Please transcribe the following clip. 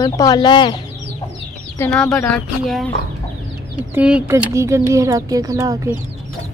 पाला है, इतना बड़ा किया है, इतनी गंदी गंदी खुराकें खिला के।